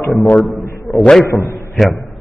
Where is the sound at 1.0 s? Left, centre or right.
Centre.